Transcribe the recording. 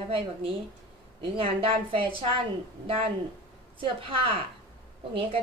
ไพ่แบบนี้ หรืองานด้านแฟชั่น ด้านเสื้อผ้า พวกนี้ก็